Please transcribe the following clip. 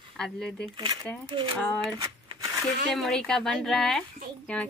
आप लोग देख सकते हैं। और फिर से मुड़ी का बन रहा है। यहाँ।